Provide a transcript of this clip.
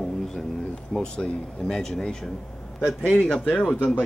And it's mostly imagination. That painting up there was done by